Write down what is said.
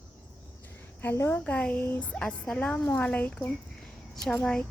Hello guys, আসসালামু আলাইকুম। সবাই।